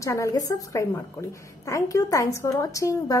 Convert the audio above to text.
ಚಾನಲ್ಗೆ ಸಬ್ಸ್ಕ್ರೈಬ್ ಮಾಡ್ಕೊಳ್ಳಿ. Thank you, thanks for watching.